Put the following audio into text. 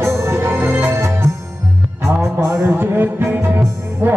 আমার যেদিন।